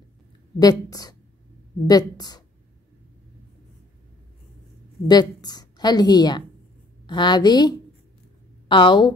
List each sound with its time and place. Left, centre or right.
0.6 s a woman's voice: centre
5.0 s a woman's voice: centre